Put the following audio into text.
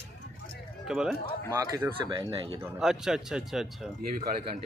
क्या बोला? माँ की तरफ से बहन है ये दोनों। अच्छा अच्छा अच्छा अच्छा। ये भी काले कांटे।